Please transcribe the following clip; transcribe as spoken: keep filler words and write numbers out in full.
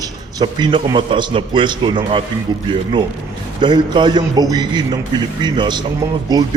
Sa pinakamataas na pwesto ng ating gobyerno dahil kayang bawiin ng Pilipinas ang mga golden